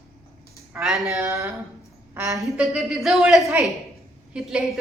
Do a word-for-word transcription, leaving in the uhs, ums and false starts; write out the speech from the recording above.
आणि इथं कधी जवळच आहे, इथल्या इथं.